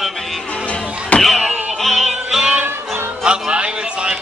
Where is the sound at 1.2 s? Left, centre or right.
Centre.